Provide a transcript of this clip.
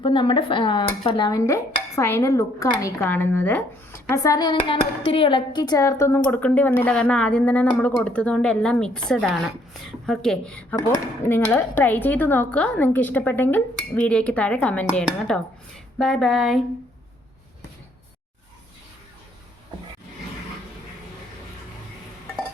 അപ്പോൾ നമ്മുടെ പലാവിന്റെ ഫൈനൽ ലുക്കാണ് ഈ കാണുന്നത്. മസാലയൊന്നും ഞാൻ ഒത്തിരി ഇളക്കി ചേർത്തൊന്നും കൊടുക്കേണ്ടി വന്നില്ല, കാരണം ആദ്യം തന്നെ നമ്മൾ കൊടുത്തതുകൊണ്ട് എല്ലാം മിക്സഡ് ആണ്. ഓക്കെ, അപ്പോൾ നിങ്ങൾ ട്രൈ ചെയ്ത് നോക്കുക. നിങ്ങൾക്ക് ഇഷ്ടപ്പെട്ടെങ്കിൽ വീഡിയോയ്ക്ക് താഴെ കമൻറ്റ് ചെയ്യണം കേട്ടോ. Bye bye.